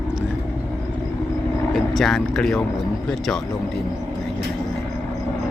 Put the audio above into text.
นะ เป็นจานเกลียวหมุนเพื่อเจาะลงดินไหนอยู่ไหนเอ่ย